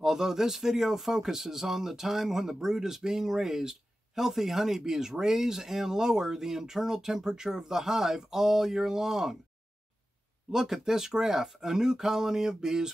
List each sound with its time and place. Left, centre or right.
0.0 s speech: centre
10.5 s speech: centre